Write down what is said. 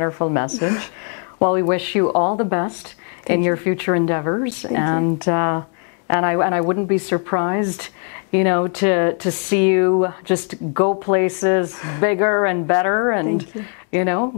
Wonderful message. Well, we wish you all the best in your future endeavors, and I wouldn't be surprised, you know, to see you just go places bigger and better, and you know,